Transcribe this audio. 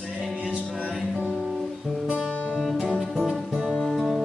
Is right.